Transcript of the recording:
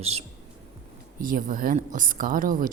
Євген Оскарович.